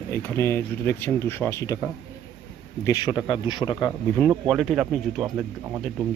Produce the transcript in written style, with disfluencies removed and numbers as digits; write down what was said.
এখানে জুতো দেখছেন 280 টাকা, 150 টাকা, 200 টাকা, বিভিন্ন কোয়ালিটির আপনি জুতো আপনার আমাদের।